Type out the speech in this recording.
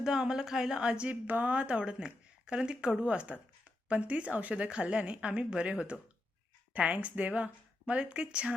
आम्हाला खायला अजिबात आवडत नाही, कारण ती कडू असतात. पण तीच औषधं खाल्ल्याने आम्ही बरे होतो. Thanks देवा, मला इतके छान.